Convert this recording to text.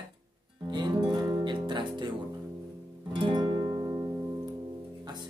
En el traste 1. Así.